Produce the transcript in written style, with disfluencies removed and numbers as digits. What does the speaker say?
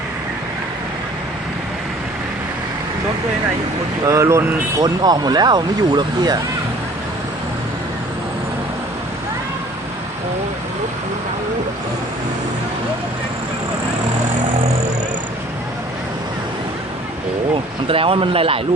รถด้วยไหนคนอยู่ เออลนคนออกหมดแล้วไม่อยู่หรอกเฮีย โอ้รถคุณดัง โอ้มันแสดงว่ามันหลายๆลูก